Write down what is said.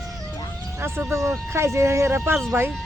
আছে তো খাইছে এরা পাঁচ ভাই।